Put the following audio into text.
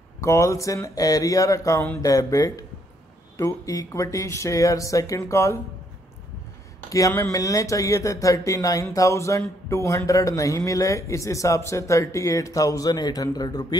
Calls in arrear account debit to equity share second call, कि हमें मिलने चाहिए थे 39,200, नहीं मिले, इस हिसाब से 38,800 रुपीज।